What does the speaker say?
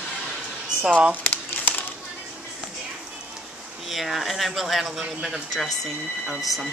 So, yeah, and I will add a little bit of dressing of some